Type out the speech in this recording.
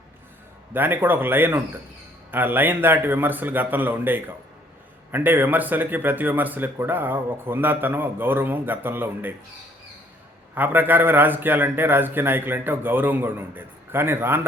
దానికి కూడా ఒక లైన్ ఉంటుంది. ఆ లైన్ దాటి విమర్శలు గతంలో ఉండేవి కావు. అంటే విమర్శలకి ప్రతి విమర్శలకి కూడా ఒక హుందాతనం, ఒక గౌరవం గతంలో ఉండేవి. ఆ ప్రకారమే రాజకీయాలంటే, రాజకీయ నాయకులంటే ఒక గౌరవం కూడా ఉండేది. కానీ రాను.